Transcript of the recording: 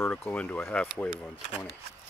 Vertical into a half wave on 20.